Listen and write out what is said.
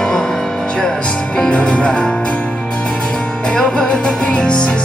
Just to be around. Help put the pieces.